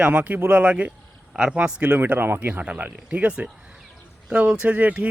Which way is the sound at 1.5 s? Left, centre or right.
Right.